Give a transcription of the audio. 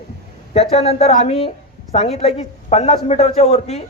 त्याच्यानंतर आम्ही सांगितलं की 50 मीटरच्या वरती.